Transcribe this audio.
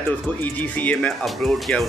तो उसको EGCA में अपलोड किया।